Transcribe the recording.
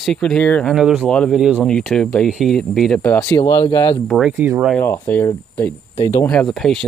Secret here, I know there's a lot of videos on YouTube, they heat it and beat it, but I see a lot of guys break these right off. They don't have the patience.